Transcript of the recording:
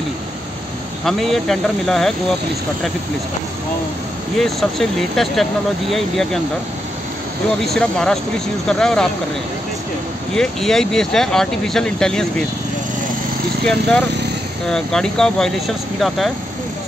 हमें ये टेंडर मिला है गोवा पुलिस का, ट्रैफिक पुलिस का। ये सबसे लेटेस्ट टेक्नोलॉजी है इंडिया के अंदर, जो अभी सिर्फ महाराष्ट्र पुलिस यूज़ कर रहा है और आप कर रहे हैं। ये AI based है, artificial intelligence based. इसके अंदर गाड़ी का वायलेशन स्पीड आता है।